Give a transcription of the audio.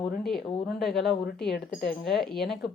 உருண்டைகளாக உருட்டி எடுத்துட்டேங்க. எனக்கு.